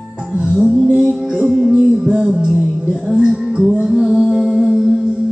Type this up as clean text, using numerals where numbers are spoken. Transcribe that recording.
Hôm nay cũng như bao ngày đã qua.